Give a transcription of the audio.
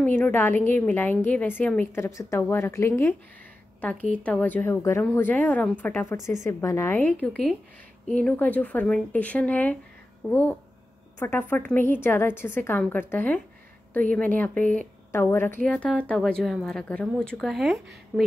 इनो डालेंगे, मिलाएंगे। वैसे हम एक तरफ से तवा रख लेंगे ताकि तवा जो है वो गर्म हो जाए और हम फटाफट से इसे बनाएं, क्योंकि इनो का जो फर्मेंटेशन है वो फटाफट में ही ज़्यादा अच्छे से काम करता है। तो ये मैंने यहाँ पे तवा रख लिया था। तवा जो है हमारा गर्म हो चुका है।